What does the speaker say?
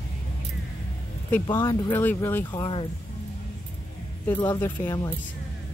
They bond really, really hard. They love their families.